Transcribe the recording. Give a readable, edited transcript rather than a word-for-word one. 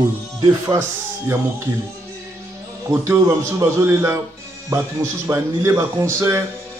Deux faces ya mokili. Kote oyo bamosusu bazolela, bato mosusu baannuler baconcert.